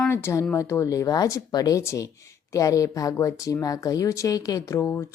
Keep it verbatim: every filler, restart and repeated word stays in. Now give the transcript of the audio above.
જન્મ તો લેવા જ પડે છે. ત્યારે ભાગવતજીમાં કહ્યું છે કે ધ્રુવ.